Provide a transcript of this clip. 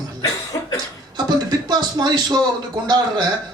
இல்லை. அப்போ இந்த பிக் பாஸ் மாதிரி ஷோவை வந்து கொண்டாடுற.